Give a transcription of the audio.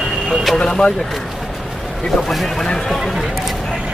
तो लंबा जाके एक बढ़िया बनाए उसको।